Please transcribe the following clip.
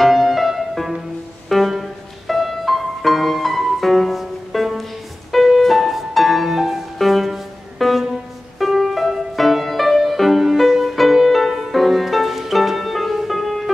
(no speech)